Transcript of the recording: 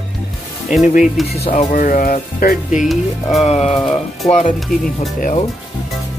Anyway, this is our third day quarantine in hotel.